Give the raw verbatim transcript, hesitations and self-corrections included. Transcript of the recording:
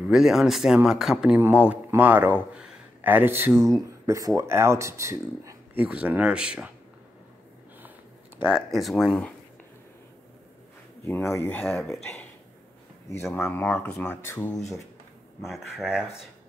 Really understand my company motto, attitude before altitude equals inertia. That is when you know you have it. These are my markers, my tools of my craft.